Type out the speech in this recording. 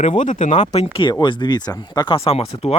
Переводити на пеньки. Ось дивіться, така сама ситуація.